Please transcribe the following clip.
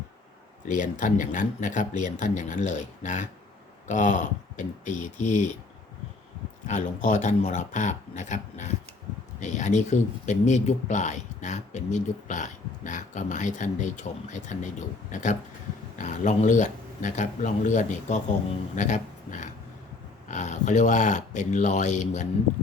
เรียนท่านอย่างนั้นนะครับ เรียนท่านอย่างนั้นเลยนะ ก็เป็นปีที่ หลวงพ่อท่านมรณภาพนะครับนะ นี่อันนี้คือเป็นมีดยุคปลายนะเป็นมีดยุคปลายนะก็มาให้ท่านได้ชมให้ท่านได้ดูนะครับ ร่องเลือดนะครับร่องเลือดนี่ก็คงนะครับนะ เขาเรียกว่าเป็นรอยเหมือน